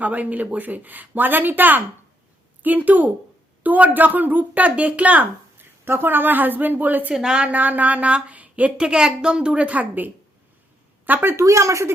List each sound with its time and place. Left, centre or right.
0.0 s speech: right
5.5 s a woman's voice: right
7.1 s a woman's voice: centre
7.5 s speech: right
8.8 s a woman's voice: centre; by 11.3 s right
11.3 s speech: right